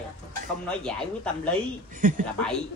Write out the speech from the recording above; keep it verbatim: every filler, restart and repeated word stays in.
Không nói giải quyết tâm lý là bậy.